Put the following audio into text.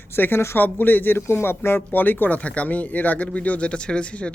So এখানে সবগুলো এই যেরকম আপনার পলি করা থাকে, আমি এর আগের ভিডিও যেটা ছেড়েছি সেটা।